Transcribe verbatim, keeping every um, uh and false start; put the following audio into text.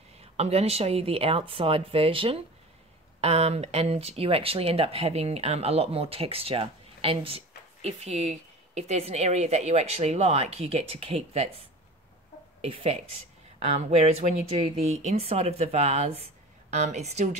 I'm going to show you the outside version, um, and you actually end up having um, a lot more texture. And if you if there's an area that you actually like, you get to keep that effect. Um, whereas when you do the inside of the vase, um, it's still